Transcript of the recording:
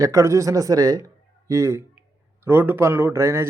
ఎక్కడ చూసినా సరే ఈ రోడ్డు పనులు, డ్రైనేజీ.